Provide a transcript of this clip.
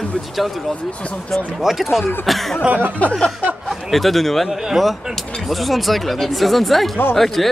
Body count aujourd'hui? 75. Ouais, 82. Et toi, Donovan? Moi 65 là. Body count. 65? Ok,